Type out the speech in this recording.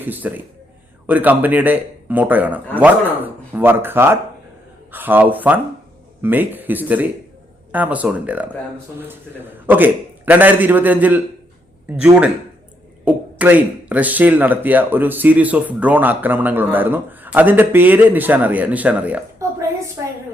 History. ഒരു കമ്പനിയുടെ മോട്ടോയാണ്. Work hard, have fun, make history. ആമസോണിന്റെതാണ്. Okay, 2025-ൽ ജൂണിൽ ഉക്രൈൻ റഷ്യയിൽ നടത്തിയ ഒരു series of drone ആക്രമണങ്ങൾ ഉണ്ടായിരുന്നു. അതിന്റെ പേര് നിഷാൻ അറിയാം. നിഷാൻ അറിയാം. Operation Spider.